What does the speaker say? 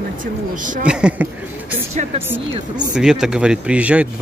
Натянула шапку. Перчаток нет. Света говорит, приезжают.